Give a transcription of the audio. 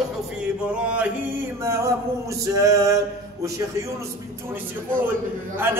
صحف إبراهيم وموسى. والشيخ يونس بن تونس يقول أنا.